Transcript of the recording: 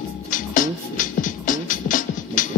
Crucial, crucial. Make your